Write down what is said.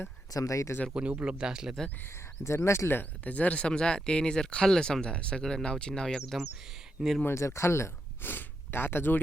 समजा इथं जर कोणी उपलब्ध असलं तर, जर नसलं तर जर समजा त्यांनी जर खाल्लं, समजा सगळं नावची नाव एकदम निर्मळ जर खाल्लं तर आता जोडी.